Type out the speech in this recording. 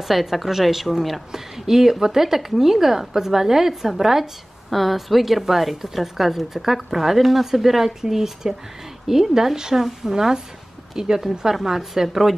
Касается окружающего мира. И вот эта книга позволяет собрать свой гербарий. Тут рассказывается, как правильно собирать листья. И дальше у нас идет информация про